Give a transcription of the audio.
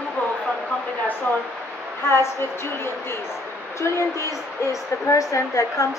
From Comme des Garçons has with Julian Dees. Julian Dees is the person that comes